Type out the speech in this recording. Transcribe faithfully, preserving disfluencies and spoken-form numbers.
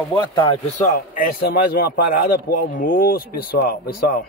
Boa tarde, pessoal. Essa é mais uma parada pro almoço, pessoal. Pessoal,